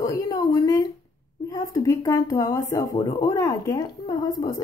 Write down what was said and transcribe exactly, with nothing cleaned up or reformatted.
So, you know, women, we have to be kind to ourselves. The older I get, my husband.